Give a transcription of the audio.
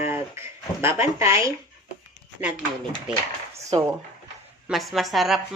Nagbabantay, nagliligpit. So, mas masarap.